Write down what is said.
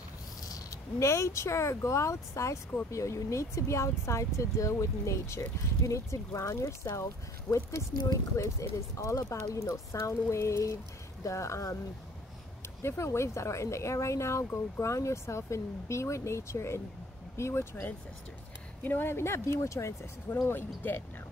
Nature, go outside, Scorpio. You need to be outside to deal with nature. You need to ground yourself. With this new eclipse, it is all about, you know, sound wave, the different waves that are in the air right now. Go ground yourself and be with nature and be with your ancestors. You know what I mean? Not be with your ancestors. We don't want you dead now.